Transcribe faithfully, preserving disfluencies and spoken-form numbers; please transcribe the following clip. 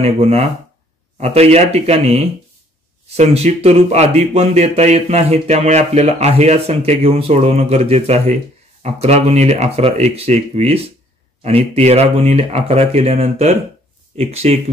गुणा. आता या ठिकाणी संक्षिप्त रूप आधी पण देता येत नाही, त्यामुळे आपल्याला आहे या संख्या घेऊन सोडवणं गरजेचं आहे. अकरा गुणिले अकरा एकशे एकवीस आणि तेरा गुणिले अकरा केल्यानंतर एकशे एकवीस.